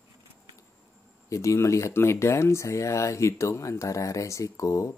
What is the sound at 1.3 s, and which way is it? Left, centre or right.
Speech, left.